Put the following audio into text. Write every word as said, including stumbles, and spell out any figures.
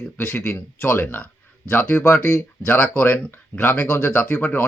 বেশি দিন চলে না। জাতীয় পার্টি যারা করেন, গ্রামে গঞ্জে জাতীয় পার্টির।